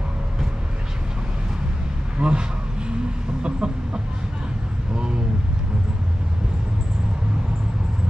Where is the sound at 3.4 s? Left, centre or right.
Right.